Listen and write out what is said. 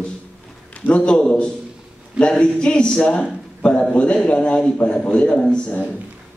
No todos. La riqueza para poder ganar y para poder avanzar.